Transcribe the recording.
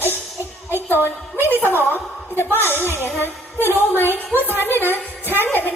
ไอ้โจรไม่มีสมองจะบ้าหรือไงเนี่ยฮะไม่รู้ไหมว่าฉันเนี่ยนะ ฉันเนี่ยเป็น